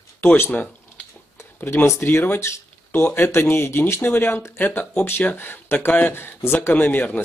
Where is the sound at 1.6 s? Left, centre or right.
Left.